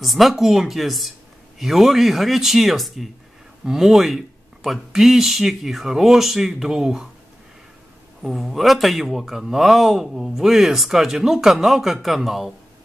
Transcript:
Знакомьтесь, Георгий Горячевский, мой подписчик и хороший друг. Это его канал. Вы скажете, ну канал как канал.